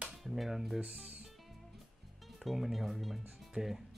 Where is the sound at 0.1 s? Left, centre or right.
Centre.